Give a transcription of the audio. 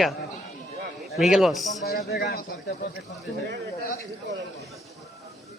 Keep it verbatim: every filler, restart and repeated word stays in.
মৃগেল মাছ।